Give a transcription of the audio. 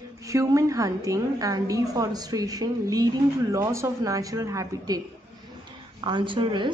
Human hunting and deforestation leading to loss of natural habitat. Answer is